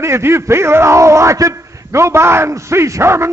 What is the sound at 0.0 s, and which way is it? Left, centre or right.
Speech, right.